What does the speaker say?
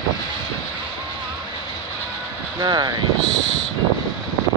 Nice.